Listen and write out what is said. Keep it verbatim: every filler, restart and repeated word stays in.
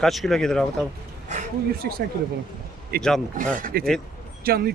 Kaç kilo gelir abi tamam? Bu yüz seksen kilo falan. Eti. Canlı. Ha. Eti. Et- Canlı.